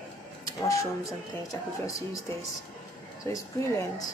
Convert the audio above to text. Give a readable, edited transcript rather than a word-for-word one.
Mushrooms and things, I could just use this. So it's brilliant.